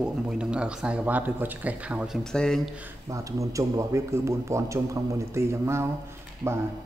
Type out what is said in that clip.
មួយនឹងខ្សែក្រវ៉ាត់ឬក៏ចង្កេះខោផ្សេងផ្សេងបាទចំនួនជុំរបស់វាគឺ4000ជុំក្នុង1នាទីអញ្ចឹងមកបាទ។